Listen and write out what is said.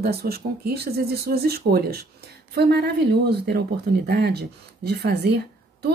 Das suas conquistas e de suas escolhas. Foi maravilhoso ter a oportunidade de fazer